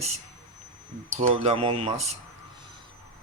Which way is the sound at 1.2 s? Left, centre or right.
Centre.